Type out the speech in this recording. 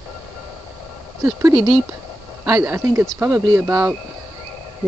So it's pretty deep. I think it's probably about